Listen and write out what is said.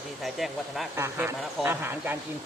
นีไทยแจ้งวัฒนะกรุงเทพมหานคร อาหารการกิน